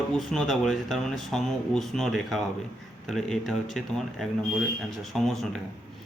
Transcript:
উষ্ণতা বলেছে, তার মানে সম উষ্ণ রেখা হবে। তাহলে এটা হচ্ছে তোমার 1 নম্বরের অ্যান্সার, সম উষ্ণ রেখা।